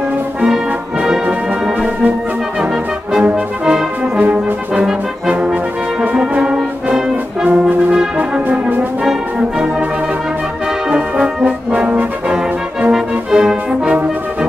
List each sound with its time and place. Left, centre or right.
2.6 s brass instrument: centre
4.2 s brass instrument: right
8.2 s brass instrument: right
10.9 s brass instrument: centre
12.9 s music: centre